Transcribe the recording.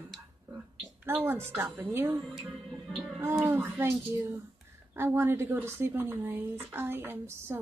No one's stopping you. Oh, thank you. I wanted to go to sleep anyways. I am so